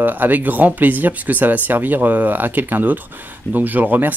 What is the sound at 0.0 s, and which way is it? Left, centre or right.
Speech, right.